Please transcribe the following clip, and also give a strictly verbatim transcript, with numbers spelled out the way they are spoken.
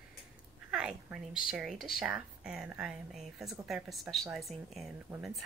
Hi, my name is Sherry DeSchaaf, and I am a physical therapist specializing in women's